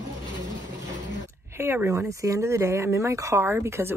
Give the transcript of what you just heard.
Hey everyone, it's the end of the day. I'm in my car because it